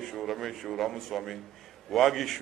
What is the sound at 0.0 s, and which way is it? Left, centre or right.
A man's voice, centre.